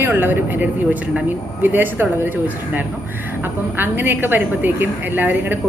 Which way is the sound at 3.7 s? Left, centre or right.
Right.